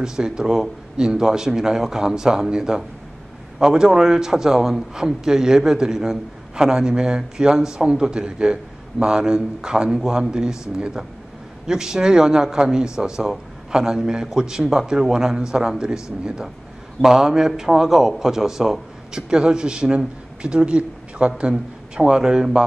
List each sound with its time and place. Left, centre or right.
0.0 s a man's voice: centre